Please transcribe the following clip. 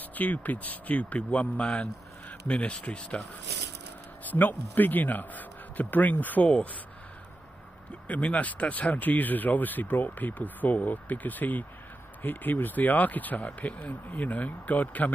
Stupid, stupid one-man ministry stuff. It's not big enough to bring forth. I mean, that's how Jesus obviously brought people forth, because he was the archetype, you know, God coming.